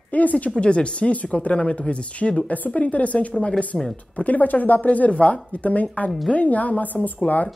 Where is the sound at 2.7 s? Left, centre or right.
Left.